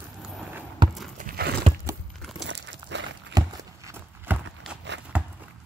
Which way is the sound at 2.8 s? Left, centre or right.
Right.